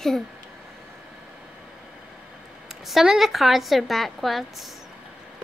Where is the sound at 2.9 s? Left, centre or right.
Centre.